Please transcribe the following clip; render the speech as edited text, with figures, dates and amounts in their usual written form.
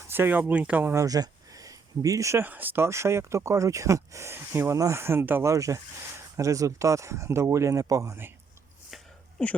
Ця яблунька, вона вже більше, старша, як то кажуть, і вона дала вже результат доволі непоганий. Ну що,